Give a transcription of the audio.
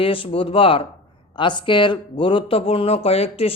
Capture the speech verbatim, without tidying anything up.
বুধবার। আজকের গুরুত্বপূর্ণ কয়েকটি।